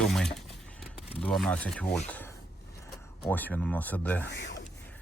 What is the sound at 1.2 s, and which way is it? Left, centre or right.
Speech, centre.